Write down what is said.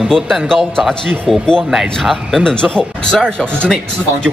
多蛋糕、炸鸡、火锅、奶茶等等之后，12小时之内脂肪就。